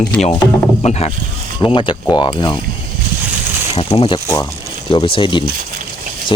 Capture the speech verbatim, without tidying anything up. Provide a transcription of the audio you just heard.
เหี่ยวมันหักลงมาจากก่อพี่น้อง หักลงมาจากก่อเดี๋ยวเอาไปใส่ดิน